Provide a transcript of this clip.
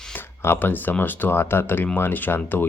आपण समजतो आता तरी मन शांत होईल.